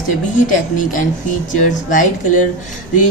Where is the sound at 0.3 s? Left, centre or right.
Left.